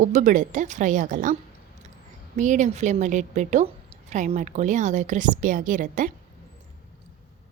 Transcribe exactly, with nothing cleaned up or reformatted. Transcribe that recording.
ಉಬ್ಬು ಬಿಡುತ್ತೆ, ಫ್ರೈ ಆಗಲ್ಲ. ಮೀಡಿಯಮ್ ಫ್ಲೇಮಲ್ಲಿ ಇಟ್ಬಿಟ್ಟು ಫ್ರೈ ಮಾಡ್ಕೊಳ್ಳಿ, ಆಗ ಕ್ರಿಸ್ಪಿಯಾಗಿ ಇರುತ್ತೆ.